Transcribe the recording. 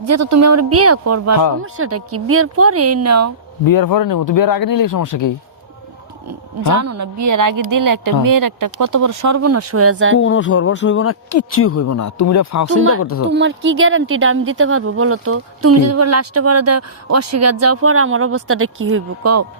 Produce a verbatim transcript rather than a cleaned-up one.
যেহেতু তুমি আমার বিয়ে করবা, হ্যাঁ। সমস্যাটা কি? বিয়ের পরে নাও। বিয়ের পরে নেবো তো, বিয়ের আগে নিলে সমস্যা কি? জানো না বিয়ের আগে দিলে একটা মেয়ের একটা কত বড় সর্বনাশ হয়ে যায়। কোনো সর্বনাশ হইব না, কিচ্ছুই হইব না। তুমি এটা ফাও চিন্তা তোমার করতেছো। তোমার কি গ্যারান্টিটা আমি দিতে পারবো বলো তো? তুমি যদি লাস্টে পরে দাও অস্বীকার যাও, পরে আমার অবস্থাটা কি হইব কও?